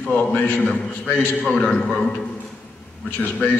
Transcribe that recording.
Default nation of space, quote unquote, which is based